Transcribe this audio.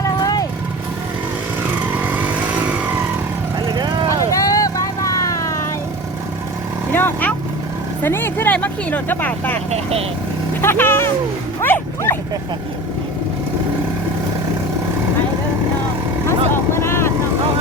เลย ไปเลยเด้อ ไปเด้อ บายบาย พี่น้อง เอ้า แต่นี่คือได้มาขี่รถกับบ่าวตา โอ้ย โอ้ย ไปเด้อพี่น้อง เฮาสิออกเมือนาพี่น้อง